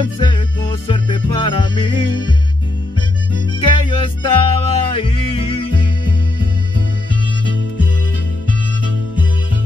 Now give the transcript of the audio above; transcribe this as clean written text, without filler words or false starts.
Consejo, suerte para mí, que yo estaba ahí.